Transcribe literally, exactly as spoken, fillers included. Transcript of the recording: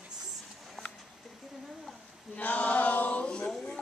Did it get enough? No. More?